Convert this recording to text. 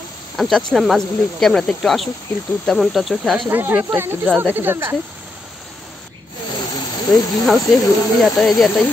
আমি চাচ্ছিলাম মাছগুলি ক্যামেরাতে একটু আসুক, কিন্তু তেমনটা চোখে আসেনি, দু একটা একটু যা দেখা যাচ্ছে। তো এই গ্রিন হাউসের এরিয়াটাই।